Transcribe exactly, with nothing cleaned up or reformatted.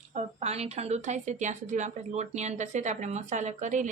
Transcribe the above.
હવે પાણી ઠંડુ થાય છે ત્યાં સુધી આપણે લોટની અંદર છે તો આપણે મસાલા કરી.